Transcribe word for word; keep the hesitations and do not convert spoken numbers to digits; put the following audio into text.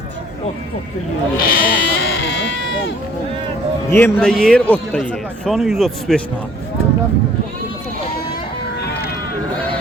Ot, ot da yeyir. Yem də yeyir, ot da yeyir. Sonu yüz otuz beş manat.